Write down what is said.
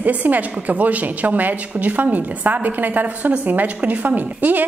Esse médico que eu vou, gente, é um médico de família, sabe? Aqui na Itália funciona assim, médico de família. E